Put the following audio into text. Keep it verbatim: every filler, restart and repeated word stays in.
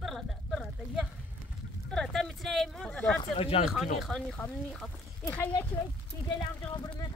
برده برده یا برده می‌تونه ایمون هر چی می‌خوام می‌خوام می‌خوام می‌خوام. این خیلی چی چی دلم جواب.